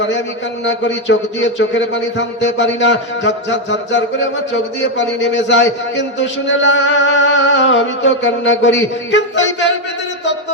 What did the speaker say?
আমি কান্না করি, চোখ দিয়ে চোখের পানি থামতে পারি না, ঝরঝর ঝরঝর করে আমার চোখ দিয়ে পানি নেমে যায়। কিন্তু শুনেলাম আমি তো কান্না করি, কিন্তু এই বেদের তত্ত্ব।